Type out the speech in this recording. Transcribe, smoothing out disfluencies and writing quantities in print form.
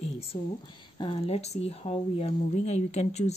A. So let's see how we are moving. You can choose.